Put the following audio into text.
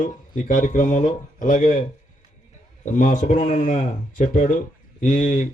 ఈ కార్యక్రమంలో అలాగే మా సుబ్రహ్మణ్యం చెప్పాడు, ఈ